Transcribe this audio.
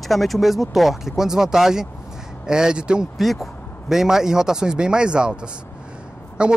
Praticamente o mesmo torque, com a desvantagem de ter um pico em rotações bem mais altas. É um